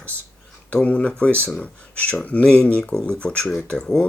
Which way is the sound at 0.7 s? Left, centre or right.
Left.